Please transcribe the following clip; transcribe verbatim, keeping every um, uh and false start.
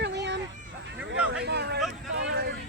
Liam. Here we go. Hey,